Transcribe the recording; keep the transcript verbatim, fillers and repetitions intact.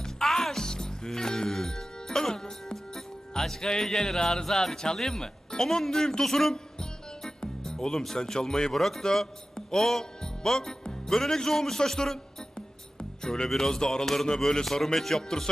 Aşk. Evet. Aşka iyi gelir Arıza abi, çalayım mı? Aman diyeyim tosunum. Oğlum sen çalmayı bırak da. Aa bak böyle ne güzel olmuş saçların. Şöyle biraz da aralarına böyle sarı meç yaptırsak.